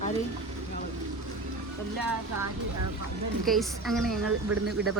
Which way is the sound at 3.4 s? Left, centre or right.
Centre.